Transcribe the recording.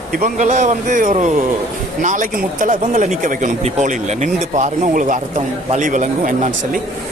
இவங்களை வந்து ஒரு நாளைக்கு முத்தல இவங்களை நிற்க வைக்கணும். இப்படி போலிங்கில் நின்று பாருங்க, உங்களுக்கு அர்த்தம் வழி விளங்கும் என்னன்னு சொல்லி.